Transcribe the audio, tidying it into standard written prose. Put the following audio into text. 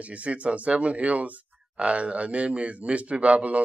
She sits on seven hills, and her name is Mystery Babylon.